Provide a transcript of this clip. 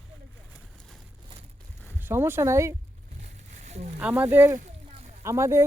সমস্যা নাই, আমাদের আমাদের।